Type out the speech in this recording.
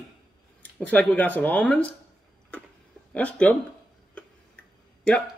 Looks like we got some almonds. That's good. Yep.